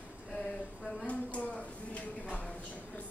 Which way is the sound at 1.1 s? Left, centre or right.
Left.